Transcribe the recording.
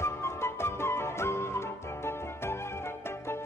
(no speech)